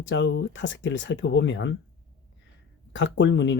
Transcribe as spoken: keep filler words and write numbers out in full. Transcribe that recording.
한자의 다섯 개를 살펴보면 각골문이나.